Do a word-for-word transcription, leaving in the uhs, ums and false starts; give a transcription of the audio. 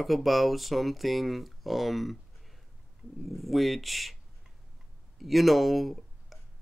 About something um which, you know.